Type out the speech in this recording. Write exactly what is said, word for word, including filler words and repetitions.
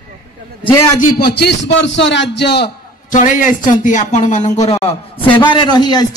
ଯେ ଆଜି ପଚିଶ ବର୍ଷ ରାଜ୍ୟ ଚଳେଇ ଆସିଛନ୍ତି, ଆପଣମାନଙ୍କର ସେବାରେ ରହି ଆସିଛନ୍ତି।